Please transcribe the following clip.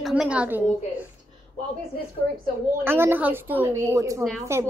Coming out in August. While business groups are warning I'm gonna host the awards from February.